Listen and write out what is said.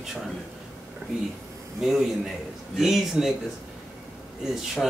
Trying to be millionaires. Yeah. These niggas is trying.